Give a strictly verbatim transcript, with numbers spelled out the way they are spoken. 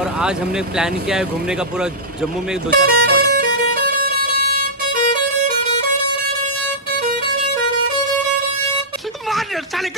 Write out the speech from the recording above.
और आज हमने प्लान किया है घूमने का पूरा जम्मू में दो चार।